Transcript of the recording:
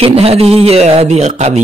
لكن هذه قضية.